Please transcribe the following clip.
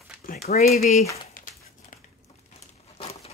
My gravy.